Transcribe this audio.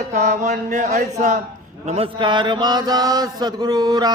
कामान्य ऐसा नमस्कार माझा सद्गुरु.